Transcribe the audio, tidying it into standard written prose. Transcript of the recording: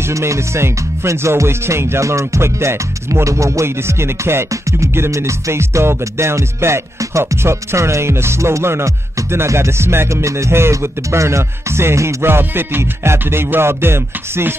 Remain the same. Friends always change. I learned quick that there's more than one way to skin a cat. You can get him in his face, dog, or down his back. Hup, Truck Turner ain't a slow learner, 'cause then I got to smack him in the head with the burner, saying he robbed 50 after they robbed them. Scenes.